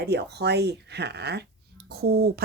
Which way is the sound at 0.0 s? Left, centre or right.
Right.